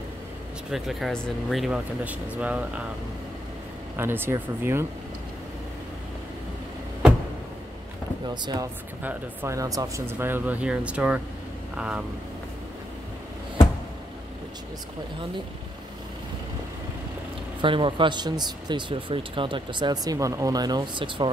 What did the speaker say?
This particular car is in really well condition as well, and is here for viewing. We also have competitive finance options available here in store, which is quite handy. For any more questions, please feel free to contact our sales team on 090 64.